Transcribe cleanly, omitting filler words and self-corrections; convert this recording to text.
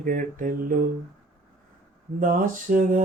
കേട്ടല്ലോ. നാശക.